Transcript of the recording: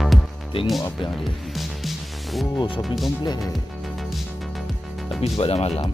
Tengok apa yang ada ni. Oh, shopping complex. Tapi sebab dah malam.